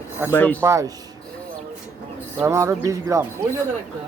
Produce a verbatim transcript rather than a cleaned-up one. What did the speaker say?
একশো বাইশ, তার মানে আরো বিশ গ্রাম।